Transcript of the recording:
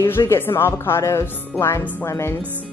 I usually get some avocados, limes, lemons.